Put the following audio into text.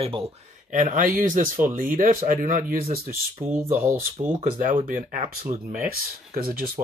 And I use this for leaders. I do not use this to spool the whole spool because that would be an absolute mess, because it just